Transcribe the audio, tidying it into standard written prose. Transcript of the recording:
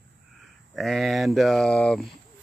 And